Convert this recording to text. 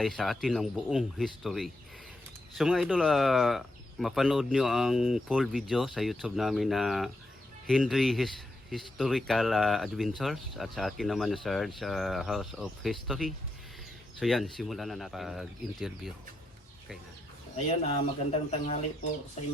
Sa atin ang buong history. So mga idol, mapanood nyo ang full video sa YouTube namin na Henry Historical Adventures at sa akin naman na Sarge House of History. So yan, simulan na natin pag-interview. Okay na. Ayun, magandang tanghali po sa inyo.